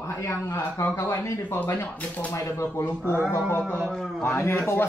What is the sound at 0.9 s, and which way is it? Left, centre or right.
Speech, left.